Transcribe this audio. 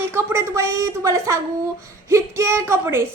कपडे तर बाई तुम्हाला सांगू, इतके कपडे.